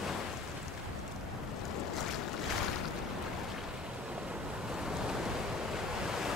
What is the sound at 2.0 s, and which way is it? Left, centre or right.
Boat, left.